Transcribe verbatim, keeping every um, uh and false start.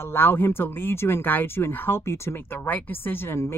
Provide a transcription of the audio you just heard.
Allow him to lead you and guide you and help you to make the right decision and make